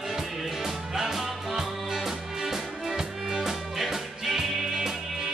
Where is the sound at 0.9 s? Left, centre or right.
Centre.